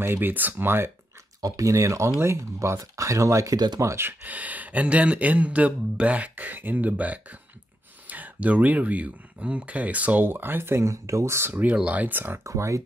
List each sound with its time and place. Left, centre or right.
0.0 s speech: right
1.4 s speech: right
3.5 s speech: right
3.8 s speech: right
4.2 s speech: right
11.6 s speech: centre
12.4 s speech: right